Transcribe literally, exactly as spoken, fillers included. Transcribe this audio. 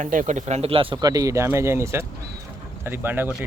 అంటే ఒకటి front glass ఒకటి డ్యామేజ్ అయింది సార్. అది బండ కొట్టి.